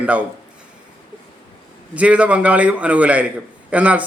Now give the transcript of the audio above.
ഉണ്ടാവും. ജീവിത പങ്കാളിയും അനുകൂലമായിരിക്കും. എന്നാൽ